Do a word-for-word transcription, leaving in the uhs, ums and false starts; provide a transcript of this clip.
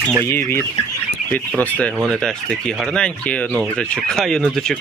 Мої від, від простих. Вони теж такі гарненькі. Ну, вже чекаю, не дочекаю.